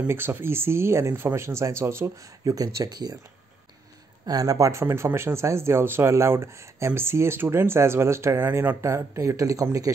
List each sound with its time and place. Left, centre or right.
0.1 s speech: right
2.4 s speech: right
4.3 s speech: right
8.5 s speech: right
8.8 s speech: right